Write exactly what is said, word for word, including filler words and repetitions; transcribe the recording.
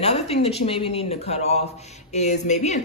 Another thing that you may be needing to cut off is maybe an